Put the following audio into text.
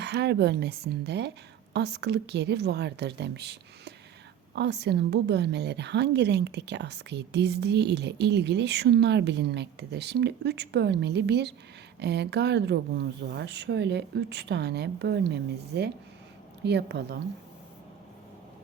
Her bölmesinde askılık yeri vardır demiş. Asya'nın bu bölmeleri hangi renkteki askıyı dizdiği ile ilgili şunlar bilinmektedir. Şimdi 3 bölmeli bir gardırobumuz var. Şöyle 3 tane bölmemizi yapalım.